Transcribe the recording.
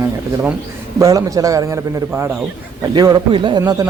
കേട്ടോ. ചിലപ്പം ബഹളം വെച്ചാൽ കരഞ്ഞാൽ പിന്നെ ഒരു പാടാവും. വലിയ കുഴപ്പമില്ല, എന്നാൽ തന്നെ.